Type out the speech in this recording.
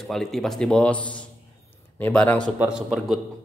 Quality pasti bos. Ini barang super super good.